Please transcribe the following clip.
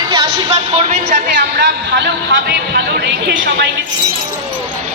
আশীর্বাদ করবেন যাতে আমরা ভালোভাবে ভালো রেখে সবাইকে।